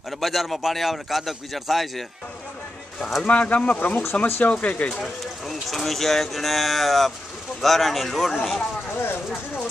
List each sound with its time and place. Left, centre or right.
0.2 s speech: centre
3.3 s speech: left
4.9 s speech: centre
8.9 s speech: left